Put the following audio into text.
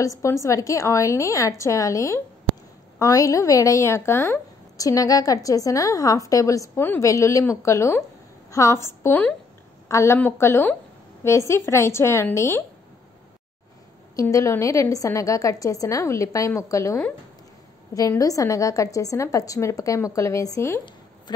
Spoons వరకు ఆయిల్ని add చేయాలి. ఆయిల్ వేడయ్యాక చిన్నగా కట్ చేసిన half table spoon వెల్లుల్లి ముక్కలు, హాఫ్ స్పూన్ అల్లం ముక్కలు వేసి ఫ్రై చేయండి. ఇందులోనే 2 సన్నగా కట్ చేసిన ఉల్లిపాయ ముక్కలు, 2 సన్నగా కట్ చేసిన పచ్చిమిరపకాయ ముక్కలు వేసి.